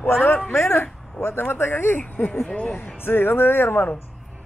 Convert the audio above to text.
Guatemala, mira, guatemalteca aquí. Sí, ¿dónde vivía, hermano?